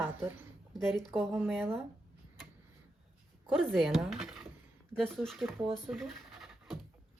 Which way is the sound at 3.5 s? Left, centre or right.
Centre.